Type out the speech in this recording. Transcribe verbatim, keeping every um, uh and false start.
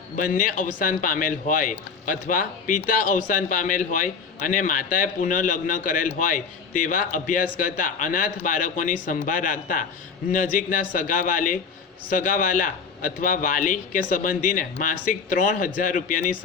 બંને અવસાન પામેલ હોય અથવા પિતા અવસાન પામેલ હોય અને માતાએ પુનઃ લગ્ન કરેલ હોય તેવા અભ્યાસ કરતા અનાથ બાળકોની સંભાળ રાખતા નજીકના સગાવાલે સગાવાલા અથવા વાલી કે સંબંધીને માસિક ત્રણ હજાર રૂપિયાની.